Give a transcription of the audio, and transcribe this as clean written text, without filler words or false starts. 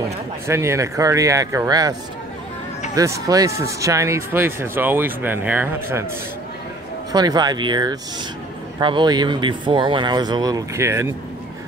Send you in a cardiac arrest. This place, this Chinese place, has always been here since 25 years. Probably even before when I was a little kid.